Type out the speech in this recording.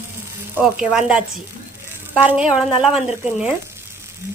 Okay, வந்தாச்சு. பாருங்கள் எவ்வளோ நல்லா வந்திருக்குன்னு.